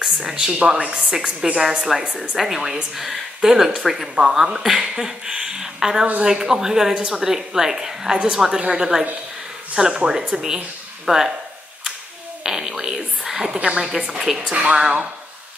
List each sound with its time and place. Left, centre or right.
0.0 s a sound: centre
0.4 s speech: centre
12.4 s a sound: centre
13.5 s speech: centre
14.1 s speech: centre
14.5 s a woman's voice: right